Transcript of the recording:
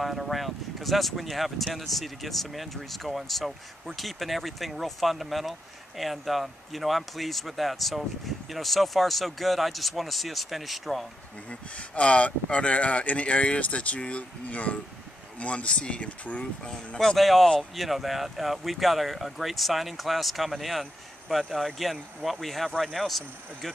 Around, because that's when you have a tendency to get some injuries going. So we're keeping everything real fundamental, and you know, I'm pleased with that. So, you know, so far so good. I just want to see us finish strong. Mm-hmm. Are there any areas that you want to see improve? Well, they all, you know that. We've got a great signing class coming in, but again, what we have right now is some good